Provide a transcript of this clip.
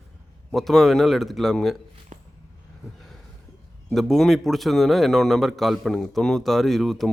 மொத்தமாக வேணாலும் எடுத்துக்கலாமுங்க. இந்த பூமி பிடிச்சிருந்ததுன்னா என்னோடய நம்பருக்கு கால் பண்ணுங்கள். 96 29.